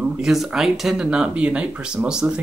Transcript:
Because I tend to not be a night person. Most of the